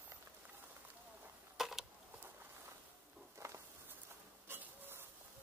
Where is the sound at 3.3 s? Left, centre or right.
Right.